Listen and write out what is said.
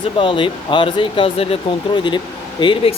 Bağlayıp arıza ikazlarıyla kontrol edilip airbag.